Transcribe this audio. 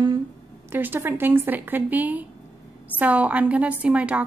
There's different things that it could be. So I'm gonna see my doctor.